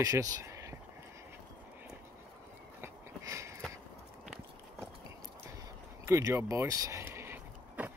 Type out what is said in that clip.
Fishes. Good job, boys.